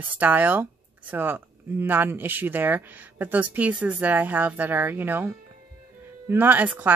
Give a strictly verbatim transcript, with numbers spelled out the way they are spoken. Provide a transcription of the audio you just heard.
Style, so not an issue there. But those pieces that I have that are, you know, not as classic.